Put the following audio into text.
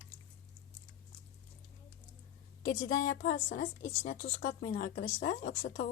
Geceden yaparsanız içine tuz katmayın arkadaşlar. Yoksa tavuk